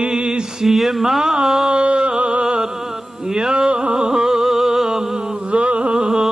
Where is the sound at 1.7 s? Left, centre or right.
Right.